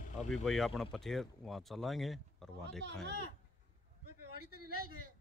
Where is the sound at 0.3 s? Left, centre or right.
Centre.